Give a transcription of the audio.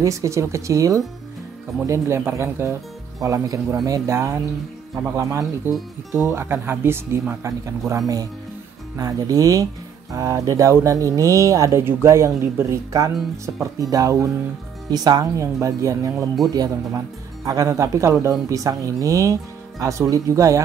Kecil-kecil, kemudian dilemparkan ke kolam ikan gurame dan lama-kelamaan itu akan habis dimakan ikan gurame. Nah, jadi dedaunan ini ada juga yang diberikan seperti daun pisang yang bagian yang lembut ya teman-teman. Akan tetapi kalau daun pisang ini sulit juga ya.